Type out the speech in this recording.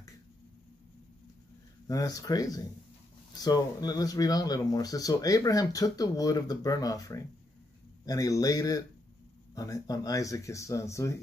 Now that's crazy. So let's read on a little more. It says, so Abraham took the wood of the burnt offering and he laid it on Isaac his son. So